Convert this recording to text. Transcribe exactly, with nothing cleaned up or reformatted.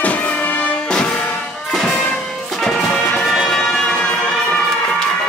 (no speech)